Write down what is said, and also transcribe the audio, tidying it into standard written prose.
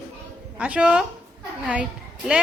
আসো, right, left.